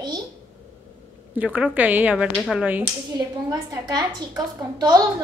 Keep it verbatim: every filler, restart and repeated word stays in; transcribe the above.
Ahí. Yo creo que ahí, a ver, déjalo ahí. Porque si le pongo hasta acá, chicos, con todos los